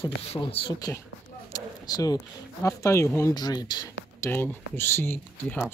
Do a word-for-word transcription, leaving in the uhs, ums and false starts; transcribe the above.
For the front. Okay. So after a hundred, then you see the house.